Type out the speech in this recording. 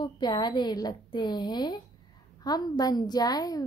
प्यारे लगते हैं, हम बन जाए।